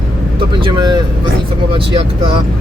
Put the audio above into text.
To będziemy Was informować, jak ta